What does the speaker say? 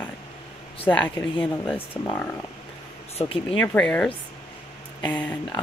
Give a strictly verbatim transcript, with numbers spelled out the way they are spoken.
So that I can handle this tomorrow. So keep me in your prayers, and